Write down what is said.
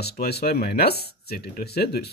Twice y minus z, এইটো হৈছে দুই।